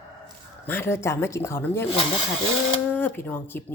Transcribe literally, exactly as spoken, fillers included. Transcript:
มาเด้อจ้ามากินข้าวนำยายอ้วนเด้อค่ะเด้อพี่น้องคลิปนี้.